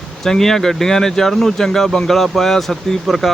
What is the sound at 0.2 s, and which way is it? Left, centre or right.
Speech, centre.